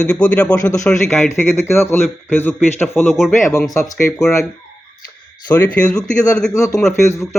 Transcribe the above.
যদি প্রতিটা প্রশ্ন তো সরাসরি গাইড থেকে দেখতে চাও, তাহলে ফেসবুক পেজটা ফলো করবে এবং সাবস্ক্রাইব করে রাখ, সরি, ফেসবুক থেকে যারা দেখতে চাও, তোমরা ফেসবুকটা।